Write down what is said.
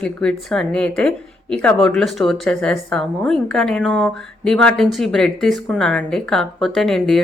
Liquids అన్నీ అయితే ఈ కబోర్డ్లో స్టోర్ చేసేస్తాము. ఇంకా నేను డిమార్ట్ నుంచి బ్రెడ్ తీసుకున్నానండి. కాకపోతే నేను